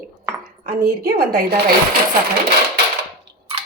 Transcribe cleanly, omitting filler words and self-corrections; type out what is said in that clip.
ಆ ನೀರಿಗೆ ಒಂದು ಐದಾರು ಐಸ್ ಕ್ಯೂಬ್ಸ್ ಹಾಕೋಣ.